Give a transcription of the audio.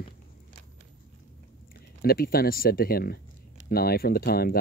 And Epiphanes said to him, Nigh from the time thou